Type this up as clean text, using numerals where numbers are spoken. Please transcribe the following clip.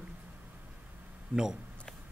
No.